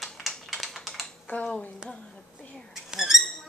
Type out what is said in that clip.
Going on a bear hunt.